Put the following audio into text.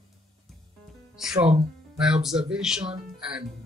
From my observation and